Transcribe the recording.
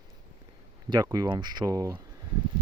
Дякую вам, що